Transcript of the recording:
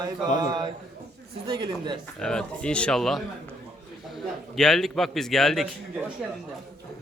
Bay bay. Siz de gelin de. Evet, inşallah. Geldik bak, biz geldik. Hoş geldin de.